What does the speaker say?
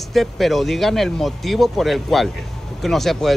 Pero digan el motivo por el cual. Que no se puede.